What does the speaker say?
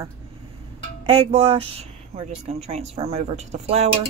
Egg wash. We're just going to transfer them over to the flour.